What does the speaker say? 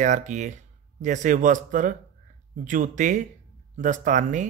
तैयार किए, जैसे वस्त्र, जूते, दस्ताने।